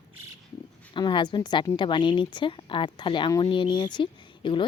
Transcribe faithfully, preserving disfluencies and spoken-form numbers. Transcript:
আমার হাজব্যান্ড চাটনিটা বানিয়ে নিচ্ছে, আর থালে আঙুর নিয়ে নিয়েছি, এগুলো।